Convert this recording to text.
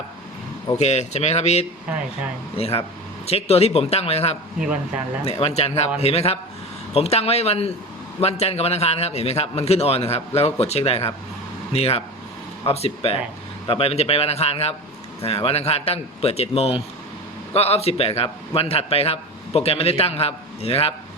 โอเค ใช่ไหมครับพี่ ใช่ใช่ นี่ครับ เช็คตัวที่ผมตั้งไว้นะครับ มีวันจันทร์แล้ว เนี่ยวันจันทร์ครับ On เห็นไหมครับ ผมตั้งไว้วันจันทร์กับวันอังคารครับ เห็นไหมครับ มันขึ้น on นะครับ แล้วก็กดเช็คได้ครับ นี่ครับ off 18ต่อไปมันจะไปวันอังคารครับวันอังคารตั้งเปิด7โมงก็ off 18ครับ วันถัดไปครับ โปรแกรมไม่ได้ตั้งครับ เห็นไหมครับ